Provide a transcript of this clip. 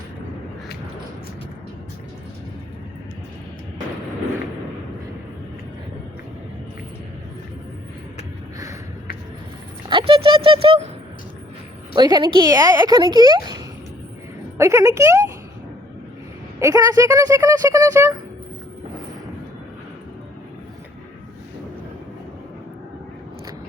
আচ্ছা আচ্ছা আচ্ছা আচ্ছা, ওইখানে কি? এখানে কি? ওইখানে কি? এখানে আসো, এখানে আসো, এখানে আসো, এখানে আসো।